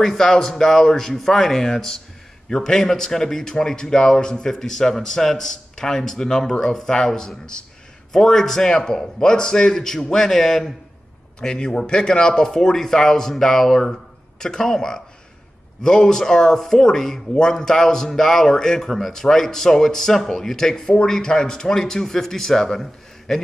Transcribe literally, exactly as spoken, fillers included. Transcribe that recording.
Every thousand dollars you finance, your payment's gonna be twenty-two dollars and fifty-seven cents times the number of thousands. For example, let's say that you went in and you were picking up a forty thousand dollar Tacoma. Those are forty one thousand dollar increments, right? So it's simple. You take forty times twenty-two fifty-seven, and